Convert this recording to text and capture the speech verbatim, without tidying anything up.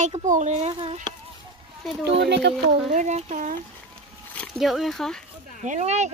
ในกระโปรงเลยนะคะ ดูในกระโปรงด้วยนะคะ เยอะไหมคะ เห็นไง